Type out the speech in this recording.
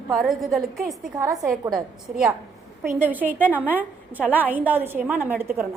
பருகுதலுக்கு இஸ்திகாரா செய்யக்கூடாது. சரியா? இப்போ இந்த விஷயத்தை நம்ம இன்ஷால்லா ஐந்தாவது விஷயமா நம்ம எடுத்துக்கிறோம்.